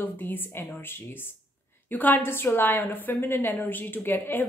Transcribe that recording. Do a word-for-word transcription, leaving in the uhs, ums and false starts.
Of these energies. You can't just rely on a feminine energy to get